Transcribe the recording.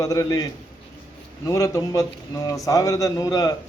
ಅದರಲ್ಲಿ 190 1100.